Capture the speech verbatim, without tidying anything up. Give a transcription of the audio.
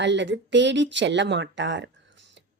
அல்லது தேடிச் செல்ல மாட்டார்.